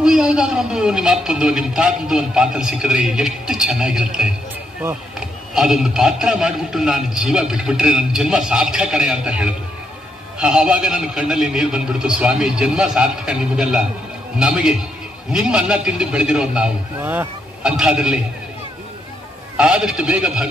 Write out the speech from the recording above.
ಯಾವ್ದಾದ್ರು ಒಂದು ನಿಮ್ಮ ಅಪ್ಪಂದು ನಿಮ್ಮ ತಾತಂದು ಒಂದು ಪಾತ್ರ ಸಿಕ್ಕಿದ್ರೆ ಎಷ್ಟು ಚೆನ್ನಾಗಿರುತ್ತೆ. ಅದೊಂದು ಪಾತ್ರ ಮಾಡ್ಬಿಟ್ಟು ನಾನು ಜೀವ ಬಿಟ್ಬಿಟ್ರೆ ನನ್ನ ಜನ್ಮ ಸಾರ್ಥಕ ಕಣೆ ಅಂತ ಹೇಳಿದ್ರು. ಆವಾಗ ನನ್ನ ಕಣ್ಣಲ್ಲಿ ನೀರು ಬಂದ್ಬಿಡ್ತು. ಸ್ವಾಮಿ, ಜನ್ಮ ಸಾರ್ಥಕ ನಿಮಗಲ್ಲ, ನಮಗೆ. ನಿಮ್ಮ ಅನ್ನ ತಿಂದು ಬೆಳೆದಿರೋರು ನಾವು. ಅಂಥದ್ರಲ್ಲಿ ಆದಷ್ಟು ಬೇಗ.